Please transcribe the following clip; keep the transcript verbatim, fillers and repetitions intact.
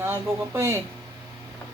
Agaw ka pa eh.